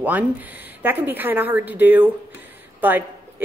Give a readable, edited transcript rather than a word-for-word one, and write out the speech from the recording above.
One. That can be kind of hard to do, but